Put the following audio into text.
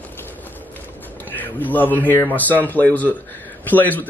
Yeah, we love them here. My son plays with the